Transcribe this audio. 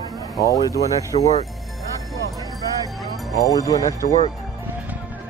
Always doing extra work. Always doing extra work.